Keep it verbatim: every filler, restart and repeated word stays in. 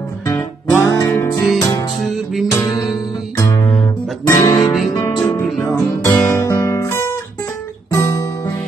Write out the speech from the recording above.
Wanting to be me, but needing to belong.